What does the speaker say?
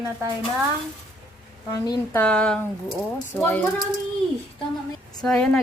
Na tayo ng pamintang buo. So, Huwag ayan. marami. Tama na. So, ayan na.